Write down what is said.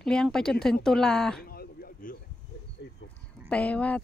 เลี้ยงไปจนถึงตุลา แต่ว่า